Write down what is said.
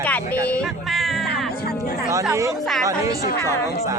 ากาศดีมากๆ ตอนนี้12 องศา